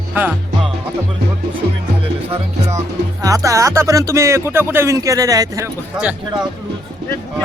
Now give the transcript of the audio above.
हा, आतापर्यंत भरपूर शो विन झालेले, सारंगखेडा, अकलूज. आतापर्यंत तुम्ही कुठे कुठे विन केलेले आहेत? सारंगखेडा, अकलूज.